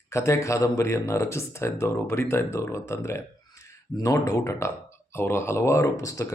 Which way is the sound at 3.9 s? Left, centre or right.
Left.